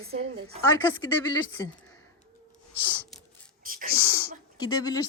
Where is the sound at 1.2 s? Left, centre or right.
Centre.